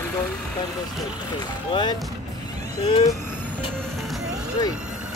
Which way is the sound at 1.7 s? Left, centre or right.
Centre.